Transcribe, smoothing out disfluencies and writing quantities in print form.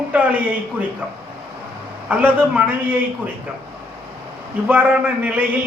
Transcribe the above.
கூட்டாளியை குறிக்கும் அல்லது மனைவியை குறிக்கும். இவ்வாறான நிலையில்.